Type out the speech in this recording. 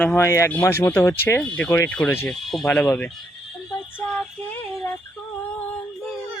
হয় এক মাস মতো হচ্ছে ডেকোরেট করেছে খুব ভালোভাবে। बचा के रखूंगी।